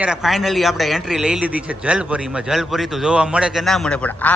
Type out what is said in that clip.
અત્યારે ફાઇનલી આપણે એન્ટ્રી લઈ લીધી છે જલપરીમાં. જલપરી તો જોવા મળે કે ના મળે, પણ આ